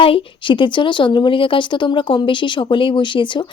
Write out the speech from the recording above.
তাই শীতের জন্য চন্দ্রমল্লিকা গাছ তো তোমরা কম বেশি সকলেই বসিয়েছো।